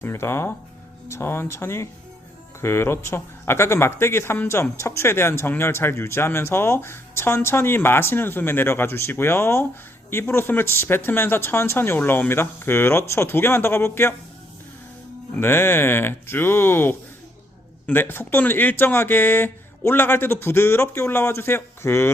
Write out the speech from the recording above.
입니다. 천천히. 그렇죠. 아까 그 막대기 3점 척추에 대한 정렬 잘 유지하면서 천천히 마시는 숨에 내려가 주시고요. 입으로 숨을 뱉으면서 천천히 올라옵니다. 그렇죠. 두 개만 더 가볼게요. 네, 쭉. 네, 속도는 일정하게 올라갈 때도 부드럽게 올라와 주세요.